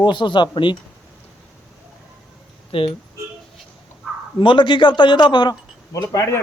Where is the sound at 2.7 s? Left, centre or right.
Left.